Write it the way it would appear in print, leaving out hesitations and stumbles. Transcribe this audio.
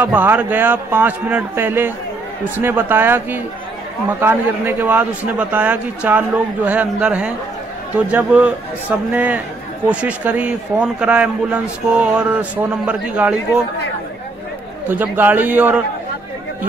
बाहर गया 5 मिनट पहले, उसने बताया कि मकान गिरने के बाद उसने बताया कि 4 लोग जो है अंदर हैं। तो जब सबने कोशिश करी, फ़ोन करा एम्बुलेंस को और 100 नंबर की गाड़ी को, तो जब गाड़ी और।